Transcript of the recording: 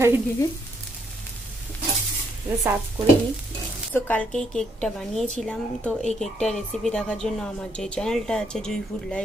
চারিদিকে সার্ভ করে নিই। তো কালকে এই কেকটা বানিয়েছিলাম। তো এই কেকটার রেসিপি দেখার জন্য আমার যে চ্যানেলটা আছে জুই ফুড লাইফ।